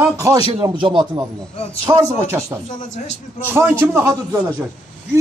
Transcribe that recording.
Mən xahiş edirəm bu cəmaatın adına. Çıxardın o kənddən. Çıxan kimin axadı düzələcək?